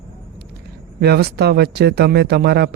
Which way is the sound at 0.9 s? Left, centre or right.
Right.